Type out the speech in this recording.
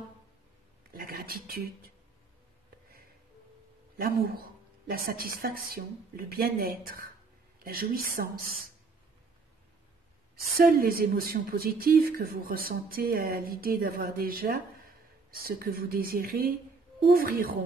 La gratitude, l'amour, la satisfaction, le bien-être, la jouissance. Seules les émotions positives que vous ressentez à l'idée d'avoir déjà ce que vous désirez ouvriront.